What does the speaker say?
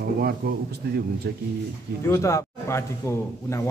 उहाँहरूको उपस्थिति हुनुहुन्छ कि? त्यो त पार्टीको।